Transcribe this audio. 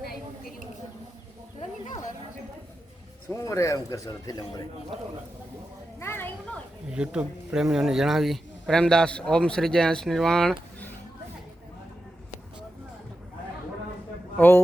શું રે એમ કરશો ફિલ્મ રે? યુટ્યુબ પ્રેમીઓને જણાવી પ્રેમદાસ. ઓમ શ્રી જય હંસ નિર્વાણ. ઓ.